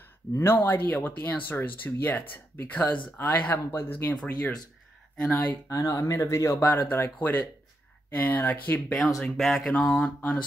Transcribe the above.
No idea what the answer is to yet, because I haven't played this game for years. And I know I made a video about it that I quit it, and I keep bouncing back and on.